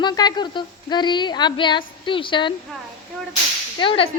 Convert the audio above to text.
मग काय करतो घरी? अभ्यास, ट्युशन? हा, तेवढंच. तेवढंच.